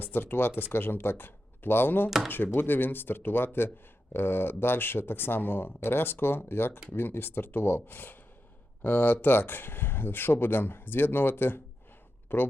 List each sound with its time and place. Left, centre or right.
0.0 s speech: left
2.0 s speech: centre
2.3 s speech: left